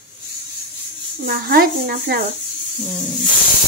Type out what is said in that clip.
My heart na flower.